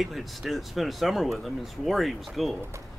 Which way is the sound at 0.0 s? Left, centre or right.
Centre.